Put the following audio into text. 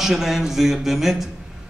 שלהם, ובאמת.